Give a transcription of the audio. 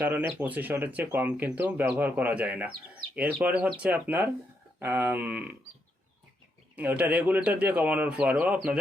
কারণে 25 ওয়াটের চেয়ে কম কিন্তু ব্যবহার করা যায় না। এরপরে হচ্ছে আপনার ওটা রেগুলেটর দিয়ে কমানোর পরও আপনাদের।